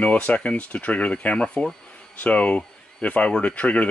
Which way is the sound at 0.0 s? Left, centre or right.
Left.